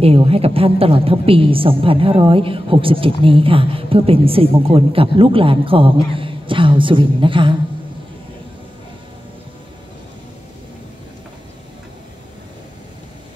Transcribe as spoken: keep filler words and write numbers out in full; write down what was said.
เอวให้กับท่านตลอดทั้งปี สองพันห้าร้อยหกสิบเจ็ด นี้ค่ะเพื่อเป็นสิริมงคลกับลูกหลานของชาวสุรินทร์นะคะ